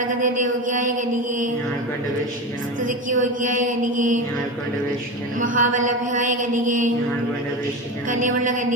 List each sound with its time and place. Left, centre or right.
0.2 s mantra: right
2.9 s mantra: right
5.4 s mantra: right
8.1 s mantra: right